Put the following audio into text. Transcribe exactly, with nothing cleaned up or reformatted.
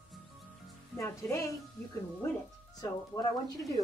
Now today you can win it. So what I want you to do